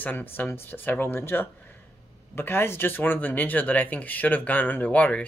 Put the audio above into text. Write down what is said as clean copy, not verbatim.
Several ninja. But Kai's just one of the ninja that I think should have gone underwater.